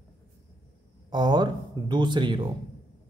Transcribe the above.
और दूसरी रो।